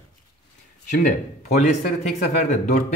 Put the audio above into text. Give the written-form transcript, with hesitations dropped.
Şimdi polyesteri tek seferde 4-5